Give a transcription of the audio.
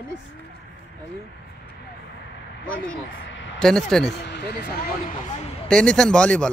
Tennis, tennis. Tennis and volleyball.